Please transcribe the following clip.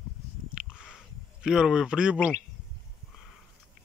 Первый прибыл.